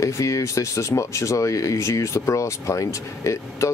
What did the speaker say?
If you use this as much as I use the brass paint, it does.